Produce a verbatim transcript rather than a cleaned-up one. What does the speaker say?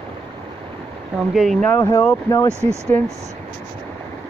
I'm getting no help, no assistance.